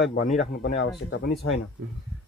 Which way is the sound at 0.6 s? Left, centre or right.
Left.